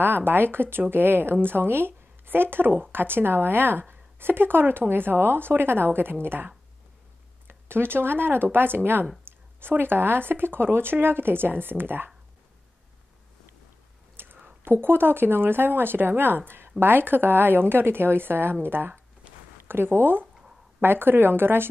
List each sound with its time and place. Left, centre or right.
0.0 s a woman's voice: right
9.3 s a sound: right
9.6 s a woman's voice: right
14.1 s a woman's voice: right